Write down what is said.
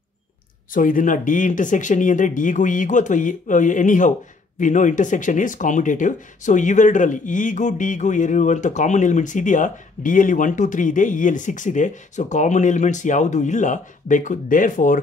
So ಇದನ್ನು D intersection E ಅಂದರೆ ಡಿಗೂ ಇಗೂ ಅಥವಾ anyhow we know intersection is commutative. So ಇವೆರಡರಲ್ಲಿ ಇಗೂ ಡಿಗೂ ಇರುವಂಥ ಕಾಮನ್ ಎಲಿಮೆಂಟ್ಸ್ ಇದೆಯಾ? ಡಿಯಲ್ಲಿ 1 2 3 ಇದೆ, ಇ ಅಲ್ಲಿ 6 ಇದೆ. So common elements ಯಾವುದೂ ಇಲ್ಲ ಬೇಕು. There four.